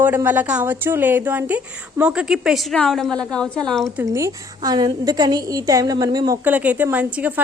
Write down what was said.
వల్ల కావచ్చు, లేదు అంటే మొక్కకి పెస్ట్ రావడం వల్ల కావచ్చు, అలా అవుతుంది. అందుకని ఈ టైంలో మనం మొక్కలకైతే మంచిగా.